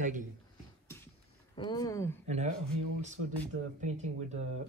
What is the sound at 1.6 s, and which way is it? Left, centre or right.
Speech, centre.